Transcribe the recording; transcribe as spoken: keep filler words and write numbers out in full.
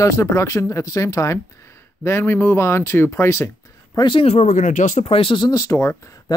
Does the production at the same time. Then we move on to pricing. Pricing is where we're gonna adjust the prices in the store.